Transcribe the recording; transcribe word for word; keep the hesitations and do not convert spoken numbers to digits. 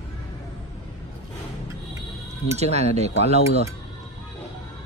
Nhưng chiếc này là để quá lâu rồi.